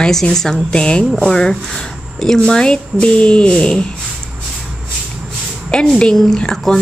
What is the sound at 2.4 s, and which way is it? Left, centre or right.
A woman's voice, centre.